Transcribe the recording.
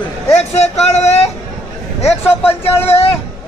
191, 195.